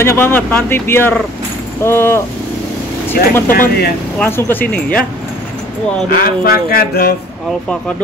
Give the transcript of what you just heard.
Banyak banget. Nanti biar si teman-teman langsung ke sini ya. Waduh. Avocado. Avocado.